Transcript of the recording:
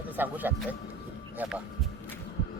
सांगू शकते. हे पहा.